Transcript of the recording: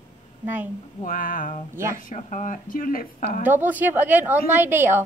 9. Wow. Yeah. Bless your heart. Do you live far? Double shift again on my day off.